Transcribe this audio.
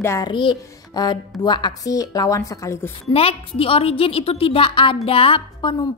Dari dua aksi lawan sekaligus. Next, di Origin itu tidak ada penumpang.